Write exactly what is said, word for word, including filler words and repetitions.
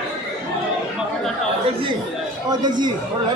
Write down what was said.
अध्यक्ष जी, ओ अध्यक्ष जी।